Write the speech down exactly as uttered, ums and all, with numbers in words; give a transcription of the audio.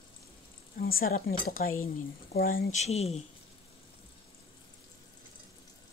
Ang sarap nito kainin. Crunchy.